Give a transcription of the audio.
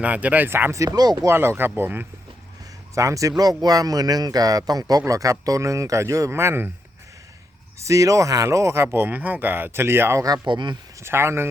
น่าจะได้ 30 โลกว่าแล้วครับผม 30 โลกว่ามือหนึงก็ต้องตกแล้วครับ ตัวหนึ่งก็เยอะมัน4 โล5 โลครับผมเฮาก็เฉลี่ยเอาครับผมเช้าหนึ่ง